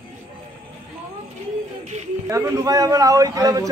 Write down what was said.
এখন ঢুকাই আবার ওই।